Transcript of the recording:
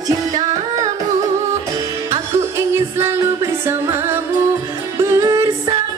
Cintamu, aku ingin selalu bersamamu, bersama.